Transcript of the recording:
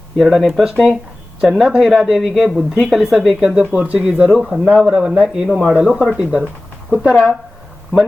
ಎರಡನೇ ಪ್ರಶ್ನೆ, ಚನ್ನಭೈರಾದೇವಿಗೆ ಬುದ್ಧಿ ಕಲಿಸಬೇಕೆಂದು ಪೋರ್ಚುಗೀಸರು ಹೊನ್ನಾವರವನ್ನು ಏನು ಮಾಡಲು ಹೊರಟಿದ್ದರು? ಉತ್ತರ.